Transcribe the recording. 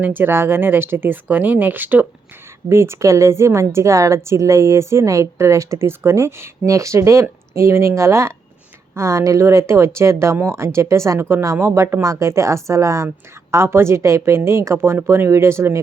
నుంచి రాగానే రెస్ట్ తీసుకొని నెక్స్ట్ బీచ్కి వెళ్ళేసి మంచిగా ఆడ చిల్ అయ్యేసి నైట్ రెస్ట్ తీసుకొని next day evening అలా నెల్లూరు అయితే వచ్చేద్దాము అని చెప్పేసి అనుకున్నాము. బట్ మాకైతే అస్సలు ఆపోజిట్ అయిపోయింది. ఇంకా పోను పోను వీడియోస్లో మీకు.